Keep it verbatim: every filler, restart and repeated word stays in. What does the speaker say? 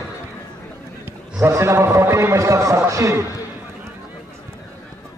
Jersey number fourteen Mister Sachin.